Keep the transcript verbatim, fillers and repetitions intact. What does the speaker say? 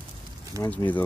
Reminds me of those.